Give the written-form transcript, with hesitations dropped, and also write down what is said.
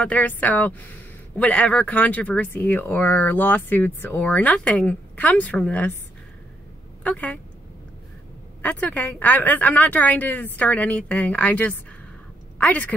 There, so whatever controversy or lawsuits or nothing comes from this, okay. That's okay. I'm not trying to start anything. I just could